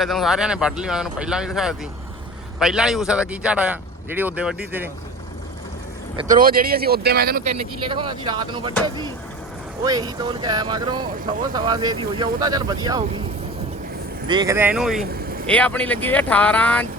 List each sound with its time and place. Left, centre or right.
0.0 s speech: centre
6.1 s speech: right
7.9 s speech: centre
9.8 s speech: centre
14.3 s speech: centre